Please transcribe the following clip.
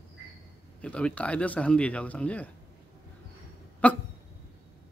ये तो अभी कायदे से हन दिए जाओगे, समझे?